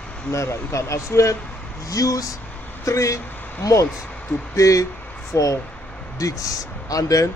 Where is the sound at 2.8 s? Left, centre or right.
Left.